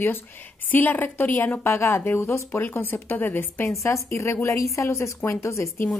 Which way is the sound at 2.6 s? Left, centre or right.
Left.